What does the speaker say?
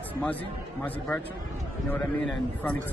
It's Muzzy Burchell, you know what I mean? And from the